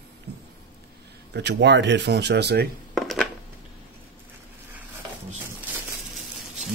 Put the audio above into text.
Got your wired headphones, should I say.